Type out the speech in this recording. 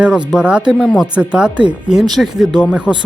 Розбиратимемо цитати інших відомих особистостей.